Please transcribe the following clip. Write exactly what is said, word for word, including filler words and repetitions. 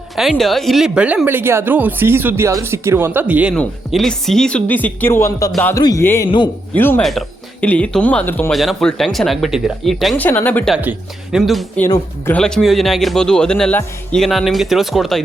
And ಇಲ್ಲಿ ಬೆಳ್ಳಂ ಬೆಳಿಗ್ಗೆ ಆದರೂ ಸಿಹಿ ಸುದ್ದಿ ಆದರೂ ಸಿಕ್ಕಿರುವಂಥದ್ದು ಏನು? ಇಲ್ಲಿ ಸಿಹಿ ಸುದ್ದಿ ಸಿಕ್ಕಿರುವಂಥದ್ದಾದರೂ ಏನು? ಇದು ಮ್ಯಾಟರ್. ಇಲ್ಲಿ ತುಂಬ ಅಂದರೆ ತುಂಬ ಜನ ಫುಲ್ ಟೆನ್ಷನ್ ಆಗಿಬಿಟ್ಟಿದ್ದೀರಾ. ಈ ಟೆನ್ಷನನ್ನು ಬಿಟ್ಟಾಕಿ. ನಿಮ್ಮದು ಏನು ಗೃಹಲಕ್ಷ್ಮಿ ಯೋಜನೆ ಆಗಿರ್ಬೋದು, ಅದನ್ನೆಲ್ಲ ಈಗ ನಾನು ನಿಮಗೆ ತಿಳಿಸ್ಕೊಡ್ತಾ.